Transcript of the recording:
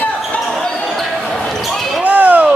Whoa!